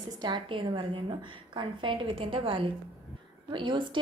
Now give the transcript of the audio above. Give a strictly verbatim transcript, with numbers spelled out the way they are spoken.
Start ചെയ്യുമെന്ന് പറഞ്ഞിരുന്നു, confined within the valley. Used.